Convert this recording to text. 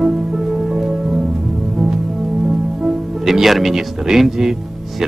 Премьер-министр Индии.